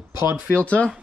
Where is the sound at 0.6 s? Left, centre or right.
Left.